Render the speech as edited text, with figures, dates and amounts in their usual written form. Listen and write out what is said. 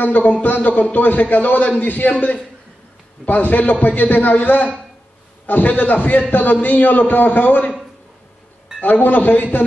Ando comprando con todo ese calor en diciembre para hacer los paquetes de Navidad, hacerle la fiesta a los niños, a los trabajadores. Algunos se visten.